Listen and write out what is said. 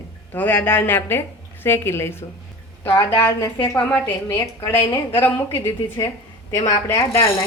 તો હવે આ દાળને આપણે શેકી લઈશું. તો આ દાળને શેકવા માટે મેં એક કડાઈને ગરમ મૂકી દીધી છે, તેમાં આપણે આ દાળ નાખી.